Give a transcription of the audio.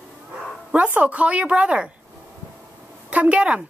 Russell, call your brother. Come get him.